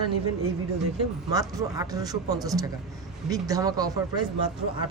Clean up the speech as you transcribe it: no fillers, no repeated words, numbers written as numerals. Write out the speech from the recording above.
নেবেন এই ভিডিও দেখে মাত্র 1850 টাকা, বিগ ধামাকা অফার প্রাইস মাত্র।